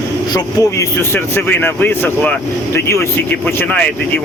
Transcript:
Щоб повністю серцевина висохла, тоді ось тільки починає тоді.